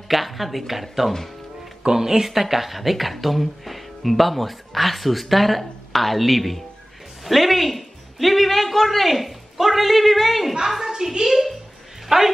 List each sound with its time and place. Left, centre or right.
0.1 s speech: centre
1.9 s a woman's voice: centre
10.9 s a woman's voice: right
11.2 s speech: centre
12.1 s a man's voice: centre